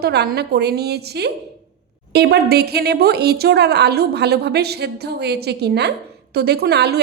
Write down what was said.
রান্না করে নিয়েছি। এবার দেখে নেব এঁচোড় আর আলু ভালোভাবে সেদ্ধ হয়েছে কিনা। তো দেখুন, আলু